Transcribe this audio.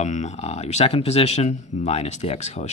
your second position minus the x cos.